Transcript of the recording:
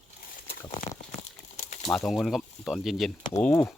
ครับ มาสองคนครับตอนเย็นๆโอ้